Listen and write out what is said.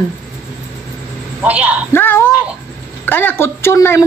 Waya. Na oh. Kanya kutsyon na imong.